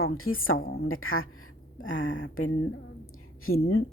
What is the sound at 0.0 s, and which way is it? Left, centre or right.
A woman's voice, left.